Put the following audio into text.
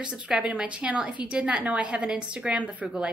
For subscribing to my channel. If you did not know, I have an Instagram, The Frugal Life.